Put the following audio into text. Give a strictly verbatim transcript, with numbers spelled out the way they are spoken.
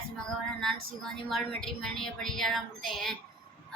மகவன நான் Sri Gandhi model matric மேல்நிலைப் பள்ளியில் ஏழாம் படித்தேன்.